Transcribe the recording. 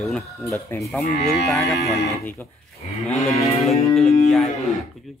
Nè, con đực này tống hướng tá gấp mình này thì có lưng cái lưng dai của nó cô chú.